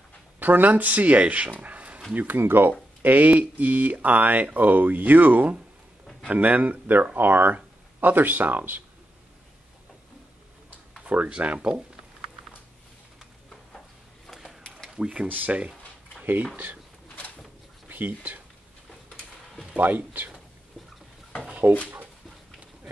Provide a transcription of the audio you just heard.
Pronunciation. You can go A, E, I, O, U, and then there are other sounds. For example, we can say hate, Pete, bite, hope,